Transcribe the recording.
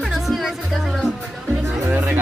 Conocido es el que hace los